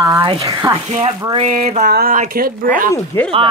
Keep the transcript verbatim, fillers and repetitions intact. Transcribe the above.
I, I can't breathe. I can't breathe. How do you get it?